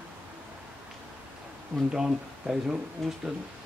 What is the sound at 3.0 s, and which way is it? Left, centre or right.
Speech, centre.